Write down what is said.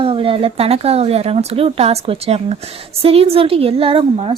விளையாடல, தனக்காக விளையாடுறாங்கன்னு சொல்லி ஒரு டாஸ்க் வச்சாங்க. சரின்னு சொல்லிட்டு எல்லாரும் அவங்க மனசு.